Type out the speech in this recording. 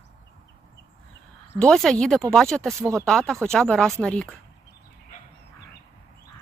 Доця їде побачити свого тата хоча б раз на рік.